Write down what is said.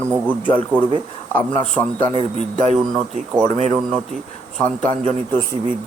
মুখ উজ্জ্বল করবে। আপনার সন্তানের বিদ্যায় উন্নতি, কর্মের উন্নতি, সন্তানজনিত শ্রীবৃদ্ধি।